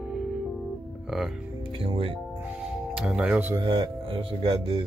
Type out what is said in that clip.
Can't wait. And I also got this.